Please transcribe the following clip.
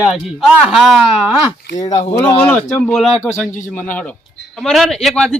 આહા. બોલો બોલો, ચમ બોલાય કો સંજીજી મને હડો. અમારે એક વાતની.